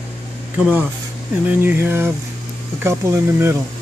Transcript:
Come off, and then you have a couple in the middle.